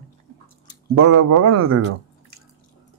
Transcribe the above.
Burger burger न त्यो।